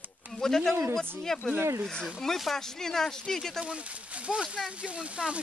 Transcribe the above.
Вот этого вот не было. Не люди. Мы пошли, нашли, где-то он, бог знает, где он там.